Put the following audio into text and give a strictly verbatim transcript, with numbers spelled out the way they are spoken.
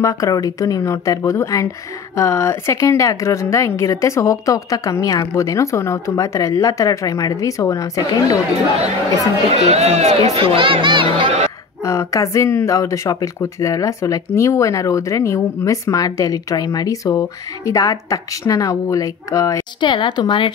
Crowd ಇತ್ತು, ನೀವು ನೋಡ್ತಾ ಇರ್ಬೋದು. And second day ಆಗಿರೋದ್ರಿಂದ ಹಿಂಗಿರುತ್ತೆ. ಸೊ ಹೋಗ್ತಾ ಹೋಗ್ತಾ ಕಮ್ಮಿ ಆಗ್ಬೋದೇನೋ. ಸೊ ನಾವು ತುಂಬ ಥರ ಎಲ್ಲ ಥರ ಟ್ರೈ ಮಾಡಿದ್ವಿ. ಸೊ ನಾವು ಸೆಕೆಂಡ್ ಹೋಗಿದ್ದು S M P cake ಹೋಮ್ಸ್ಗೆ. So ಅದು ನಮ್ಮ ಕಸಿನ್ ಅವ್ರದ್ದು ಶಾಪಲ್ಲಿ ಕೂತಿದ್ದಾರಲ್ಲ, ಸೊ ಲೈಕ್ ನೀವು ಏನಾದ್ರು ಹೋದರೆ ನೀವು ಮಿಸ್ ಮಾಡದೆ ಅಲ್ಲಿ ಟ್ರೈ ಮಾಡಿ. ಸೊ ಇದಾದ ತಕ್ಷಣ ನಾವು ಲೈಕ್ ಅಷ್ಟೇ ಅಲ್ಲ, ತುಂಬಾ.